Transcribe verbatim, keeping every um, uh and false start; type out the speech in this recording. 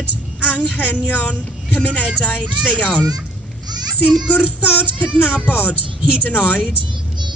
Anghenion cymunedau lleol, sy'n gwrthod cydnabod hyd yn oed.